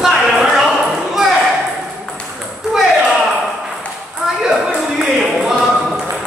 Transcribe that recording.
太阳传手，对，对啊，啊，越分出去越有吗？